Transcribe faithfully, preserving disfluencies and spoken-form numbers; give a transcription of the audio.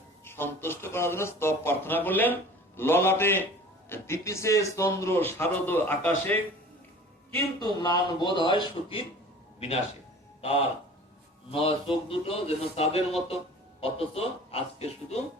সন্তুষ্ট করার জন্য স্তব প্রার্থনা করলেন। ললাটে দীপিসে চন্দ্র শারদ আকাশে, কিন্তু ম্লান বোধ হয় সতীর বিনাশে। তার চোখ দুটো যেন চাঁদের মতো, অথচ আজকে শুধু।